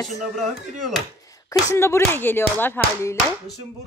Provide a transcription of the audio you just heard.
Kışın da bırakıp gidiyorlar. Kışın da buraya geliyorlar haliyle. Kışın.